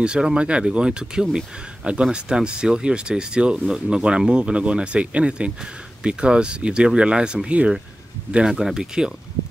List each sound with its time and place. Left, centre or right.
0.0 s speech: centre